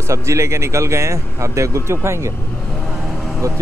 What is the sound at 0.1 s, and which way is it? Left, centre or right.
Speech, right.